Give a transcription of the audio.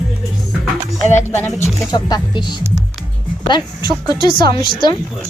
Evet, bana bir çıktı, çok tatlış. Ben çok kötü sanmıştım.